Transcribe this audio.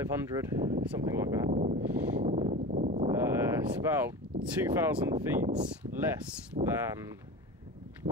500, something like that. It's about 2,000 feet less than